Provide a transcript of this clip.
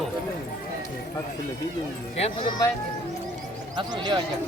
કેમ સુગરભાઈ? હા, શું લેવા ગયા?